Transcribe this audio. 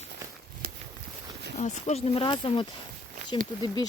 А з кожним разом, от, чим туди більше.